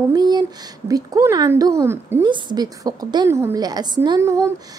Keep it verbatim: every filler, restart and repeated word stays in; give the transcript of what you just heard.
يوميا بتكون عندهم نسبة فقدانهم لأسنانهم.